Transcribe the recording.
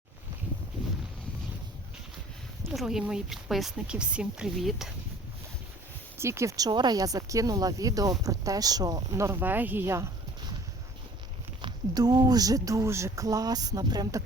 Дорогі мої підписники, всім привіт! Тільки вчора я закинула відео про те, що Норвегія дуже-дуже класна, прям така.